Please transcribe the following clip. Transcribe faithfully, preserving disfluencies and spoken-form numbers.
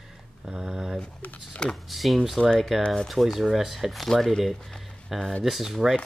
Uh, it seems like uh, Toys R Us had flooded it. Uh, this is right.